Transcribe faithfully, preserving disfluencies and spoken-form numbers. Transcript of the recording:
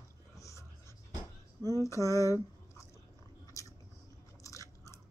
Okay.